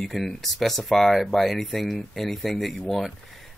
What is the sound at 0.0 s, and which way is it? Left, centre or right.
Speech, centre.